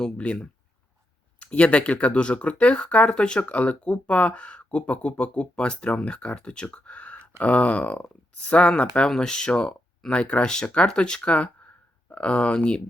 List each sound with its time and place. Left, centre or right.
0.0 s speech: left
1.4 s speech: left
9.0 s speech: centre